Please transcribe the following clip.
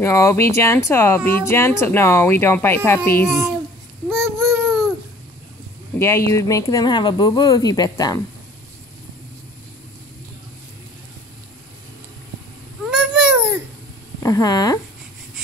Oh, be gentle, be gentle. No, we don't bite puppies. Yeah, you'd make them have a boo-boo if you bit them. Uh-huh.